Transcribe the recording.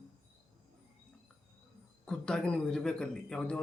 ಖುದ್ದಾಗಿ ನೀವು ಇರಬೇಕಲ್ಲಿ ಯಾವುದೇ.